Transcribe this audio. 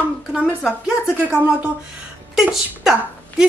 Când am mers la piață, cred că am luat-o. Deci, da,